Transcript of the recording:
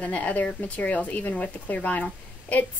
than the other materials, even with the clear vinyl. It's